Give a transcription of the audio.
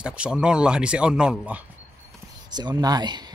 Kun se on nolla, niin se on nolla. Se on näin.